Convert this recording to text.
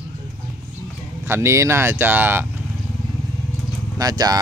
คันนี้น่าจะ